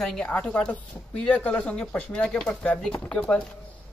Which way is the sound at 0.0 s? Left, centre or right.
Centre.